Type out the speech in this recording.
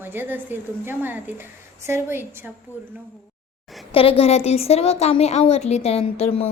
मजेत असतील. तुमच्या मनातील सर्व इच्छा पूर्ण हो. तर घरातील सर्व कामे आवरली, त्यानंतर मग.